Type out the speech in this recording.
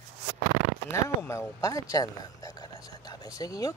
なあ、お前おばあちゃんなんだからさ、食べ過ぎよ。